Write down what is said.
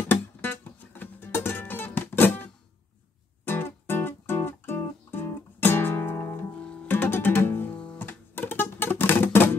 (no speech)